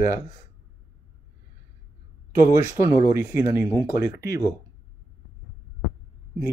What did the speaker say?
Todo esto no lo origina ningún colectivo, ni